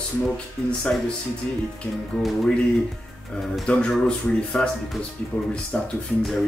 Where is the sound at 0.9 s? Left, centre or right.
Left.